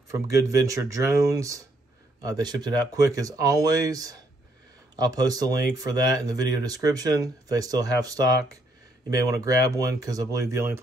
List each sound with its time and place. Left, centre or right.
0.1 s speech: centre